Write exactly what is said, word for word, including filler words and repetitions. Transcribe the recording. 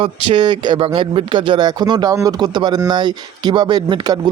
হচ্ছে এবং admit card যারা এখনও ডাউনলোড করতে পারেন নাই, কীভাবে অ্যাডমিট কার্ডগুলো।